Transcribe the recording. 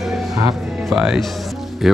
Rapaz, eu